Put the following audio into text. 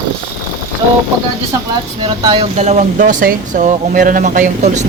So pag-adjust ng clutch, meron tayong dalawang 12. So kung meron naman kayong tools.